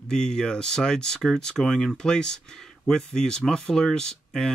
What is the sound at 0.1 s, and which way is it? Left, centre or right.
Speech, centre.